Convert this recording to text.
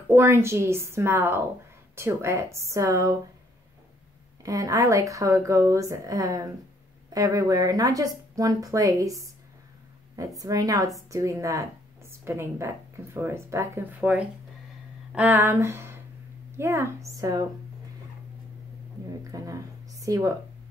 Orangey smell to it. So, and I like how it goes everywhere, not just one place. It's right now it's doing that, spinning back and forth, back and forth. Yeah, so you're gonna see what